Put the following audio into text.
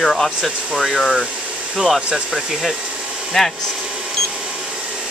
Your offsets for your tool offsets, but if you hit next,